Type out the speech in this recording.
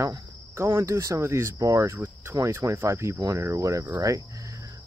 Go and do some of these bars with 20, 25 people in it or whatever, right?